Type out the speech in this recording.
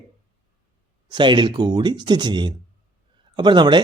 സൈഡിൽ കൂടി സ്റ്റിച്ചിങ് ചെയ്യുന്നു. അപ്പോൾ നമ്മുടെ